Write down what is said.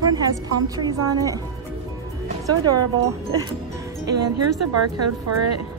One has palm trees on it. So adorable. And here's the barcode for it.